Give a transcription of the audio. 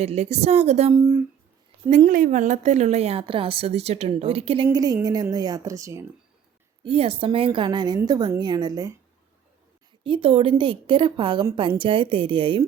വീട്ടിലേക്ക് സ്വാഗതം. നിങ്ങൾ ഈ വള്ളത്തിലുള്ള യാത്ര ആസ്വദിച്ചിട്ടുണ്ടോ? ഒരിക്കലെങ്കിലും ഇങ്ങനെയൊന്ന് യാത്ര ചെയ്യണം. ഈ അസ്തമയം കാണാൻ എന്ത് ഭംഗിയാണല്ലേ. ഈ തോടിന്റെ ഇക്കരെ ഭാഗം പഞ്ചായത്ത് ഏരിയയും.